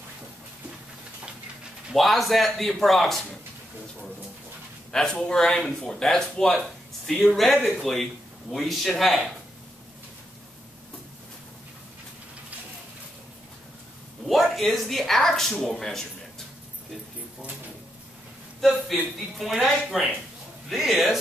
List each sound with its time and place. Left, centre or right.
2.0 s speech: centre
4.9 s speech: centre
7.2 s speech: centre
14.2 s speech: centre
18.6 s speech: centre